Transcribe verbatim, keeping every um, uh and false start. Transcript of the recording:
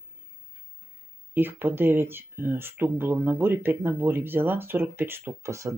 Їх по дев'ять штук було в наборі, п'ять наборів взяла, сорок п'ять штук посадила.